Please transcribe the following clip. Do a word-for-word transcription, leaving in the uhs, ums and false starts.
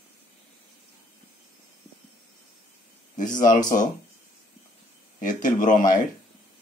This is also ethyl bromide.